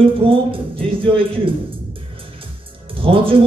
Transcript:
De pompe, 10 de récup. 30 secondes.